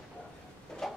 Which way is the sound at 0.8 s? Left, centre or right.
Centre.